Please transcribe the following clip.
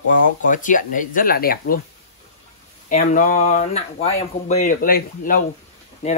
Có chuyện đấy, rất là đẹp luôn. Em nó nặng quá em không bê được lên lâu nên.